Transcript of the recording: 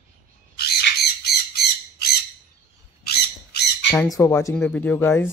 Thanks for watching the video, guys.